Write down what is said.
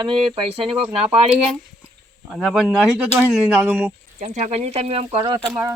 તમે પૈસાની કોઈક ના પાડી છે ને? અને પણ નહીં તો અહીં લઈને આલું હું. કેમ છગનજી, તમે એમ કરો તમારો.